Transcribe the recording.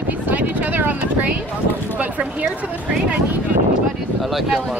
Beside each other on the train, but from here to the train, I need you to be buddies with I like your Melanie.